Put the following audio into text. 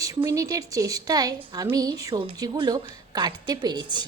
মিনিটের চেষ্টায় আমি সবজিগুলো কাটতে পেরেছি।